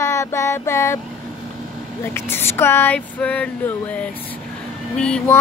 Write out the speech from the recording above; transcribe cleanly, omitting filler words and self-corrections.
Like and subscribe for Lewis. We want.